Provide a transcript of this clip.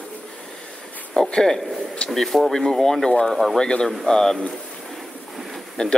Okay, before we move on to our regular and